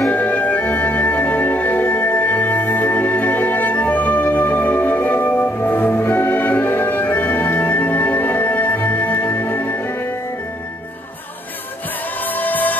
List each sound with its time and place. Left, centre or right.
0.1 s music: left
12.4 s music: left